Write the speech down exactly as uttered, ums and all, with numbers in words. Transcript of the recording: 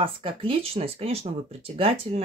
Вас как личность, конечно, вы притягательна.